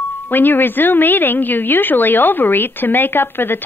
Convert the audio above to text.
When you resume eating, you usually overeat to make up for the